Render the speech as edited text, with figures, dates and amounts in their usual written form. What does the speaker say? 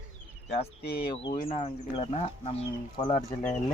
ಜಾಸ್ತಿ ಹೂವಿನ ಅಂಗಡಿಗಳನ್ನು ನಮ್ಮ ಕೋಲಾರ ಜಿಲ್ಲೆಯಲ್ಲಿ.